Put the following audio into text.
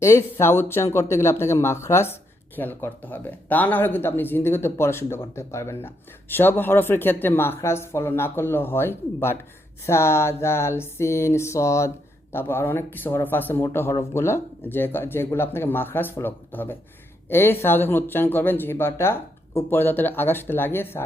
এই সা উচ্চারণ করতে গেলে আপনাকে মাখরাজ খেয়াল করতে হবে, তা না হলে কিন্তু আপনি জিন্দেগিতে পড়া শুদ্ধ করতে পারবেন না। সব হরফের ক্ষেত্রে মাখরাজ ফলো না করলেও হয়, বাট সা, জাল, সিন, সদ, তারপর আর অনেক কিছু হরফ আছে মোটা হরফগুলো, যেগুলো আপনাকে মাখরাজ ফলো করতে হবে। এই সা যখন উচ্চারণ করবেন, জিহ্বাটা উপরে দাঁতের আগার সাথে লাগিয়ে সা।